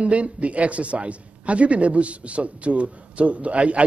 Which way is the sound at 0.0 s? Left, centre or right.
Right.